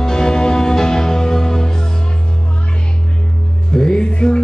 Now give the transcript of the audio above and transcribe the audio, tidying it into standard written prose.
Faithful.